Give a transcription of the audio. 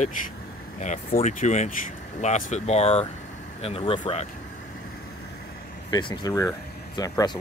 Hitch and a 42-inch Lasfit bar in the roof rack facing to the rear. It's an impressive